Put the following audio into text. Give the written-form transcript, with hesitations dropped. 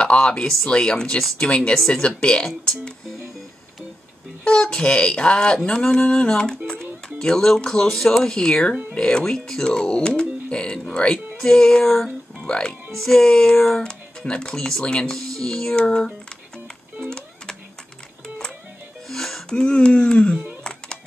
Obviously, I'm just doing this as a bit. Okay, no. Get a little closer here. There we go. And right there, right there. Can I please land here?